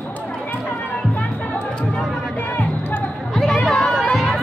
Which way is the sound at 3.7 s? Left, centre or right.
Centre.